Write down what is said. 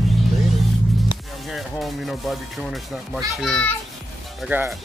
Later. I'm here at home, you know, barbecuing. It's not much here. I got